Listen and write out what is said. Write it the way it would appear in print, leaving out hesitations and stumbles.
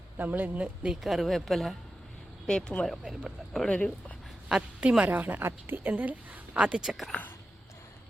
നമ്മളിന്ന് ഈ കറിവേപ്പില, വേപ്പ് മരം, അവിടെ ഒരു അത്തിമരമാണ്. അത്തി എന്തായാലും ആത്തിച്ചക്ക.